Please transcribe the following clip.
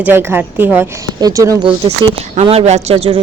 যায়, ঘাটতি হয়। এর জন্য বলতেছি আমার বাচ্চার জন্য।